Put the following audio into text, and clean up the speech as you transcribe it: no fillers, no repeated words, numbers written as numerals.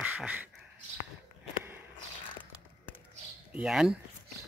Yan.